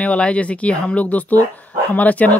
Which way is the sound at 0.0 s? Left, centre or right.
Left.